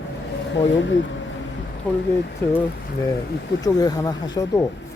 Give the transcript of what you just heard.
뭐 여기 톨게이트, 네, 입구 쪽에 하나 하셔도.